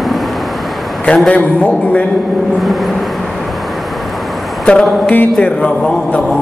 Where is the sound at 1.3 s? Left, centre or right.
Centre.